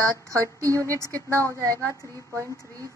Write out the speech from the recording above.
30 units कितना हो जाएगा, 3.3।